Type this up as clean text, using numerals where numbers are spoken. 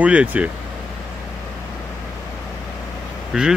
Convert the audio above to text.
Амулете.